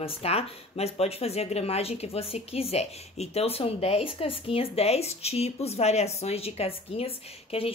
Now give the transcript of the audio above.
Tá? Mas pode fazer a gramagem que você quiser. Então, são 10 casquinhas, 10 tipos, variações de casquinhas que a gente